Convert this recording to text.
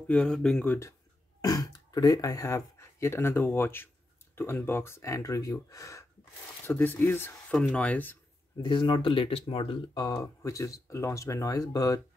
You are doing good. Today I have yet another watch to unbox and review. So this is from Noise. This is not the latest model which is launched by Noise, but